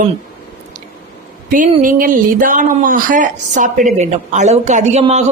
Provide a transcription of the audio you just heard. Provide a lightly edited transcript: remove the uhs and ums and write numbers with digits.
பின் நீங்கள் நிதானமாக சாப்பிட வேண்டும். அளவுக்கு அதிகமாக.